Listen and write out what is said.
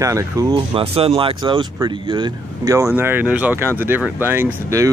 Kind of cool. My son likes those pretty good. Go in there and there's all kinds of different things to do.